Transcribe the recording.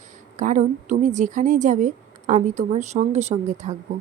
কারণ তুমি যেখানেই যাবে আমি তোমার সঙ্গে সঙ্গে থাকবো।